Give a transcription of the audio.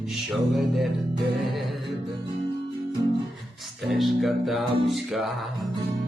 Що веде до тебе, стежка та вузька.